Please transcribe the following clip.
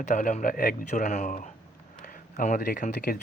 তাহলে আমরা এক জোড়া নেব। আমাদের এখান থেকে।